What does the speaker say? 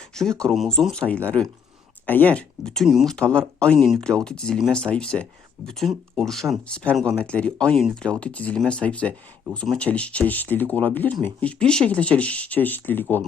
Çünkü kromozom sayıları eğer bütün yumurtalar aynı nükleotit dizilime sahipse, bütün oluşan sperm gametleri aynı nükleotit dizilime sahipse o zaman çeşitlilik olabilir mi? Hiçbir şekilde çeşitlilik olmaz.